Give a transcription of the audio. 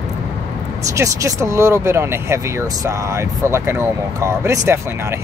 It's just a little bit on the heavier side for like a normal car, but it's definitely not a